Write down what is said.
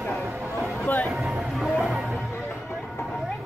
But